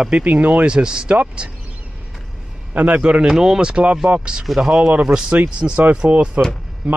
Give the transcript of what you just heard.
Bipping noise has stopped, and they've got an enormous glove box with a whole lot of receipts and so forth for